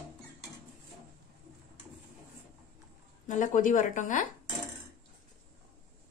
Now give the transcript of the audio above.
நல்லா கொதி வரட்டுங்க.